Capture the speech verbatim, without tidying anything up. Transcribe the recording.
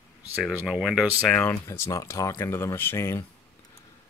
See, there's no Windows sound. It's not talking to the machine.